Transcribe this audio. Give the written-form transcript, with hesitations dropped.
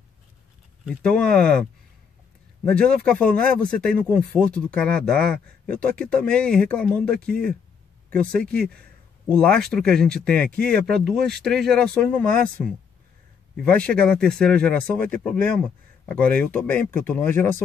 Então, não adianta ficar falando, ah, você tá aí no conforto do Canadá. Eu tô aqui também, reclamando daqui. Porque eu sei que o lastro que a gente tem aqui é para 2, 3 gerações no máximo. E vai chegar na terceira geração, vai ter problema. Agora eu tô bem, porque eu tô numa geração.